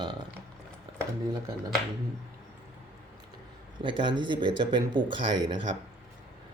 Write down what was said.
อันนี้แล้วกันนะครับพี่ รายการที่ 11 จะเป็นปลูกไข่นะครับ